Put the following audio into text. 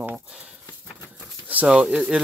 So it